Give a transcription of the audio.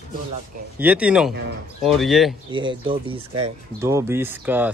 2 लाख के। ये तीनों? हाँ। और ये? ये 2.20 का है। 2.20 का।